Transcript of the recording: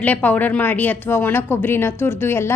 Powder ಮಾಡಿ ಅಥವಾ ಒಣ ಕೊಬ್ಬರಿನ ತುರಿದು ಎಲ್ಲ.